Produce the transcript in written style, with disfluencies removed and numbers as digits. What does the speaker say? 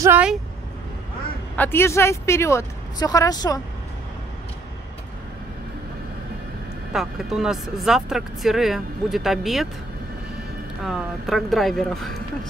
Отъезжай. Отъезжай вперед. Все хорошо. Так, это у нас завтрак-тире будет обед трак-драйверов.